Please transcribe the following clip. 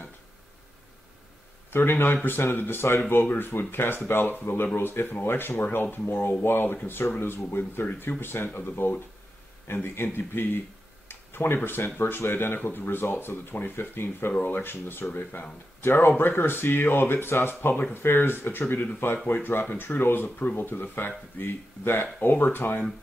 39% of the decided voters would cast a ballot for the Liberals if an election were held tomorrow, while the Conservatives would win 32% of the vote and the NDP 20%, virtually identical to the results of the 2015 federal election, the survey found. Darrell Bricker, CEO of Ipsos Public Affairs, attributed the 5-point drop in Trudeau's approval to the fact that over time,